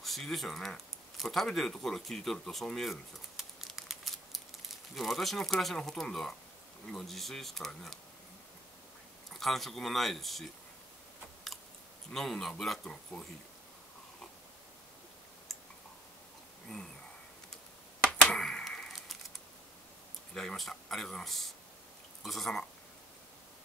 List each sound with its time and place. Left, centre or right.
0.0 s speech: centre
9.3 s speech: centre
12.1 s speech: centre
18.1 s a sound: centre
20.3 s speech: centre